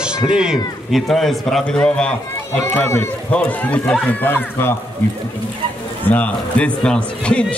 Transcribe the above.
Poszli! I to jest prawidłowa odpowiedź. Poszli, proszę Państwa, i na dystans 5.